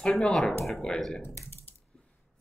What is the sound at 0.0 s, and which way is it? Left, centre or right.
Speech, centre.